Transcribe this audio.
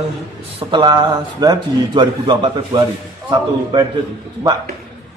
Setelah sebenarnya di 2024 Februari, satu periode itu. Cuma